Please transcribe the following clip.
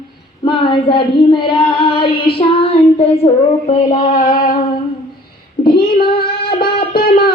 माझा भीमराय शांत झोपला. भीमा बाप.